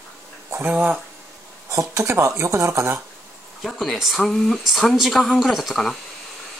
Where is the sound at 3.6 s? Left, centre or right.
Centre.